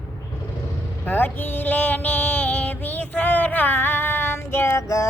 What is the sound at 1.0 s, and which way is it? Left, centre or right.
Music, left.